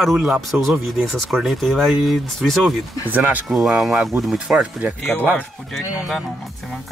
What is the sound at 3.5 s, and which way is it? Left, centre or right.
Speech, centre.